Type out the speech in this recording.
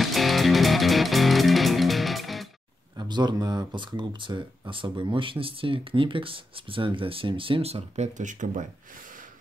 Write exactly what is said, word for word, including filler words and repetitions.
Обзор на плоскогубцы особой мощности Knipex специально для семь семь сорок пять точка бай.